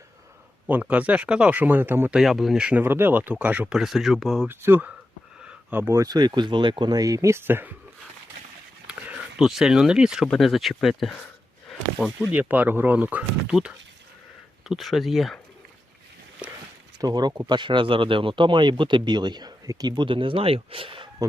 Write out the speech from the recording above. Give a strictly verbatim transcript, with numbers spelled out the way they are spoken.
Он казе ж казав, що в мене там ота яблуня ще не вродила, то кажу, пересаджу бо оцю або оцю якусь велику на її місце. Тут сильно не лізь, щоб не зачепити. Вон тут є пару гронок, тут, тут щось є. Того року перший раз зародив. Ну то має бути білий. Який буде, не знаю. Вон.